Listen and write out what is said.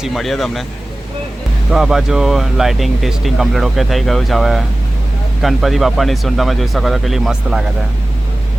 પછી મળીએ તમને. તો આ બાજુ lighting testing complete okay થઈ ગયું છે. હવે ગણપતિ બાપાની સૂંઢ તમે જોઈ શકો છો, કેટલી મસ્ત લાગે છે.